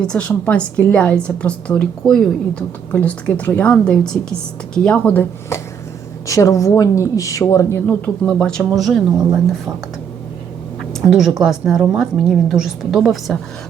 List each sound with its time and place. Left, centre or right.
0.0 s a woman's voice: centre
2.0 s a woman's voice: centre
2.6 s a woman's voice: centre
6.2 s speech: left
7.9 s a woman's voice: centre
11.0 s a woman's voice: centre